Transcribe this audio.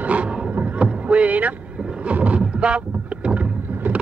Buena. Vo.